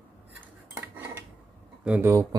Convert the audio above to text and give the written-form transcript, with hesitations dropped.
Untuk